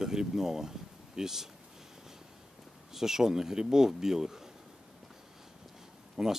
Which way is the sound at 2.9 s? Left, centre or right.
Centre.